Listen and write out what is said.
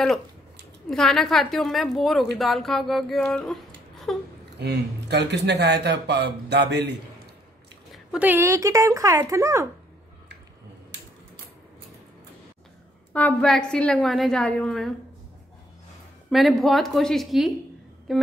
चलो खाना खाती हूँ मैं, बोर हो गई दाल खा खा के। और कल किसने खाया था दाबेली? वो तो एक ही टाइम खाया था ना। अब वैक्सीन लगवाने जा रही हूँ मैं। मैंने बहुत कोशिश की।